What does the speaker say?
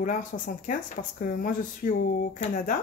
75 $ parce que moi je suis au Canada.